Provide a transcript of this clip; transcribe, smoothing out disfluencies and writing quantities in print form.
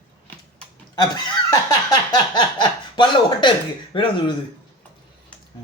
பல்ல ஓட்டை இருக்கு, விட வந்து விழுது.